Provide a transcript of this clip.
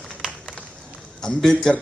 Ambedkar.